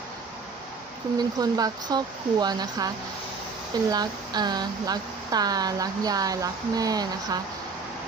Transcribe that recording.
คุณเป็นคนรักครอบครัวนะคะ เป็นรักตา รักยาย รักแม่นะคะ